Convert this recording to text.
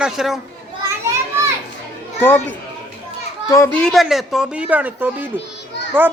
അക്ഷരം? തൊബീബല്ലേ? തൊബീബാണ്, തൊബീബ്.